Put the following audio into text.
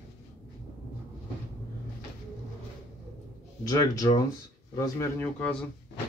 Джек Джонс, размер не указан.